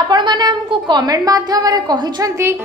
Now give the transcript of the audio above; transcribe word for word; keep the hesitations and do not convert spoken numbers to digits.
ଆପଣମାନେ ଆମକୁ କମେଣ୍ଟ ମାଧ୍ୟମରେ କହିଛନ୍ତି।